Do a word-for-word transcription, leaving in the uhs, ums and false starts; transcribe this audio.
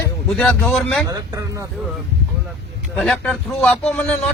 Gujarat government collector through આપો મને.